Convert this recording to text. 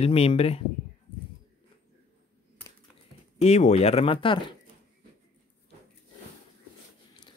El mimbre y voy a rematar.